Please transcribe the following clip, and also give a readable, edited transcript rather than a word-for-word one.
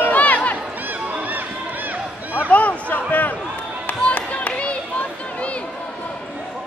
Avance, Charbel! Fonce sur lui, fonce sur lui!